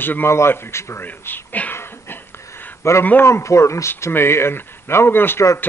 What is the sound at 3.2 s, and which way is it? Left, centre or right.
A man's voice, left.